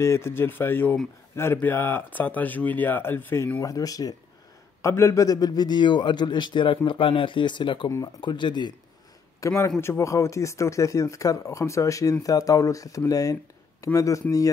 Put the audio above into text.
الجلفة يوم الأربعاء 19 جويلية 2021. قبل البدء بالفيديو أرجو الاشتراك من القناة ليصلكم كل جديد. كما راكم تشوفوا خوتي 36 ذكر و25 أنثى طاولوا 3 ملايين. كما ذو ثنية.